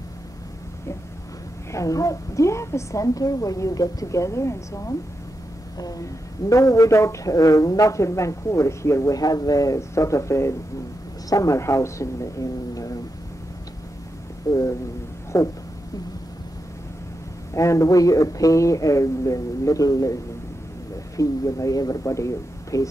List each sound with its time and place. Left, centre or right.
1.7 s speech: left
5.8 s speech: left
11.2 s speech: left
14.5 s speech: left
17.6 s speech: left
21.2 s speech: left